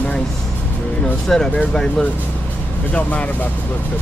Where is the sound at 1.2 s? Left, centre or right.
Centre.